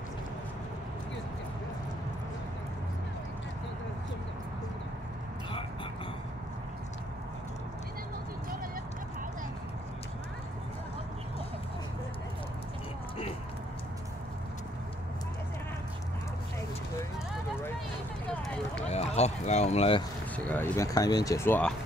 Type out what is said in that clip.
哎呀，好，来我们来这个一边看一边解说啊。